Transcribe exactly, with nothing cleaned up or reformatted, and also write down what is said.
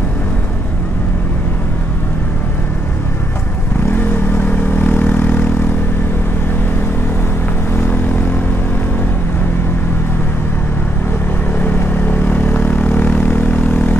(no speech)